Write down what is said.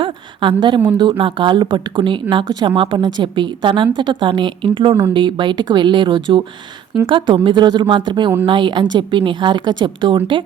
అందరి ముందు నా కాళ్ళు పట్టుకుని నాకు క్షమాపణ చెప్పి తనంతట తానే ఇంట్లో నుండి బయటకు వెళ్ళే రోజు ఇంకా 9 రోజులు మాత్రమే ఉన్నాయి అని చెప్పి నిహారిక చెప్తూ ఉంటే.